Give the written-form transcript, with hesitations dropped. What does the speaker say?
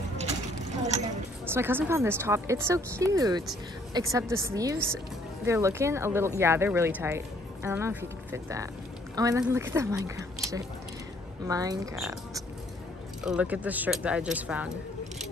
So my cousin found this top. It's so cute. Except the sleeves, they're looking a little, yeah, they're really tight. I don't know if you can fit that. Oh, and then look at that Minecraft shirt. Minecraft. Look at the shirt that I just found.